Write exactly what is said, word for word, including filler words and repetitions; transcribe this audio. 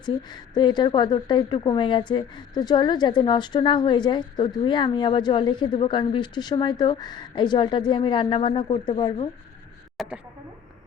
তো এটার কদরটা একটু কমে গেছে। তো চলো, যাতে নষ্ট না হয়ে যায় তো ধুয়ে আমি আবার জল রেখে দেবো, কারণ বৃষ্টির সময় তো এই জলটা দিয়ে আমি রান্নাবান্না করতে পারবো।